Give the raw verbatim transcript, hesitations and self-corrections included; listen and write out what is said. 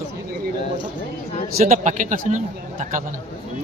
ಸಿದ್ಧ ಪಕ್ಕೆ ಕಳ್ಸಿನ ತಕ್ಕದಾನ.